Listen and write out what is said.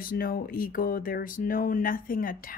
No ego, there's no nothing attached.